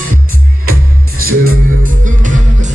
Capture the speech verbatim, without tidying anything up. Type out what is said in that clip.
So look around.